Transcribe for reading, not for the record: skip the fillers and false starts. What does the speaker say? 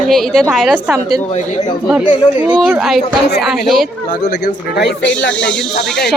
हे इथे बाहेरच थांबते. भरपूर आयटम्स आहेत.